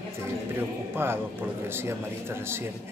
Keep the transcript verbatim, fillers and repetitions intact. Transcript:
Este, preocupados por lo que decía Marita recién.